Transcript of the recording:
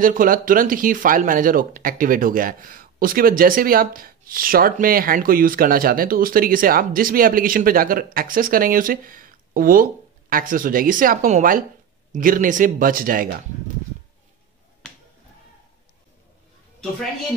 खोला, तुरंत ही file manager activate हो गया है। उसके बाद जैसे भी आप शॉर्ट में हैंड को यूज़ करना चाहते हैं तो उस तरीके से आप जिस भी एप्लीकेशन पर जाकर एक्सेस करेंगे उसे वो एक्सेस हो जाएगी। इससे आपका मोबाइल गिरने से बच जाएगा। तो फ्रेंड, ये